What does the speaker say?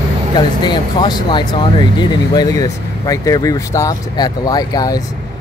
Got his damn caution lights on, or he did anyway. Look at this right there. We were stopped at the light, guys.